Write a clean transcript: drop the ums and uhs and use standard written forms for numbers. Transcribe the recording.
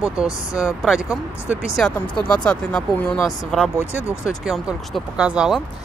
Работу с Прадиком 150-м, 120-й, напомню, у нас в работе. 200 я вам только что показала.